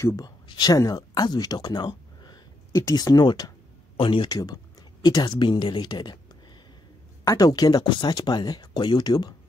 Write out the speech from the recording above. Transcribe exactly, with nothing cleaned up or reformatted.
YouTube channel as we talk now, it is not on YouTube. It has been deleted. Hata ukienda kusearch pale kwa YouTube.